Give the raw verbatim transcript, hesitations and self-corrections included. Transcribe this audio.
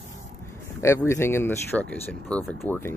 Everything in this truck is in perfect working